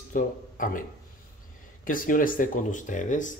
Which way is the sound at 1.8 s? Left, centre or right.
Left.